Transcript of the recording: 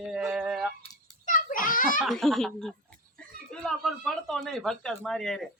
એલા પણ પડતો નહીં, ભટકાસ મારી હારે.